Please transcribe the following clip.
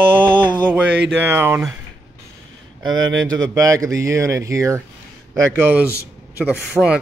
All the way down and then into the back of the unit here. That goes to the front.